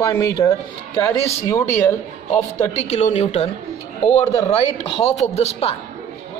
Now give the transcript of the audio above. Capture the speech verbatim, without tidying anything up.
Five meter carries U D L of thirty kilonewton over the right half of the span.